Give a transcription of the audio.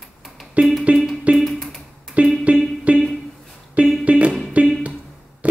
Tick, tick, tick, tick, tick, tick, tick, tick, tick.